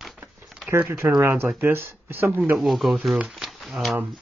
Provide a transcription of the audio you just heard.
Character turnarounds like this is something that we'll go through.